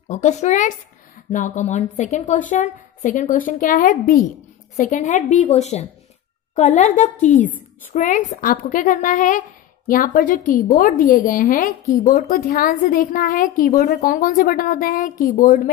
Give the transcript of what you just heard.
Okay students, now come on second question. Second question क्या है? B. Second है B question, colour the keys. Students आपको क्या करना है, यहाँ पर जो कीबोर्ड दिए गए हैं कीबोर्ड को ध्यान से देखना है। कीबोर्ड में कौन कौन से बटन होते हैं? कीबोर्ड में।